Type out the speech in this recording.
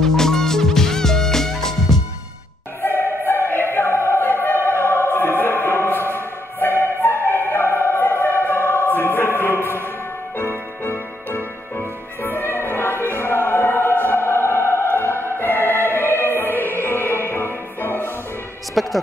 Spektakl.